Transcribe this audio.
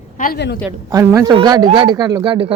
હાલ બેન, ઉતેડું. હાલ મનસુખ, ગાડી ગાડી કાઢ લો, ગાડી.